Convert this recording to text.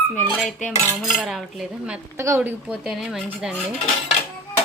Smell అయితే మామూలుగా రావట్లేదు. మెత్తగా ఉడికిపోతేనే మంచిదండి.